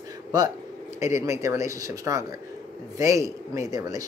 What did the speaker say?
But it didn't make their relationship stronger. They made their relationship.